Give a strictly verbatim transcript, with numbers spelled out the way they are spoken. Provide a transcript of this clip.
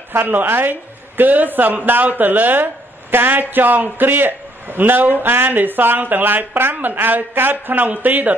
ឋិននោះឯង គឺសំដៅទៅលើការចងក្រៀកនៅអានិសង្សទាំងឡាយប្រាំ មិនឲ្យកើតក្នុងទីដ